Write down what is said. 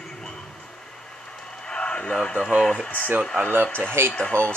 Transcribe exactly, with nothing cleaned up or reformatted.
I love the whole I love to hate the whole.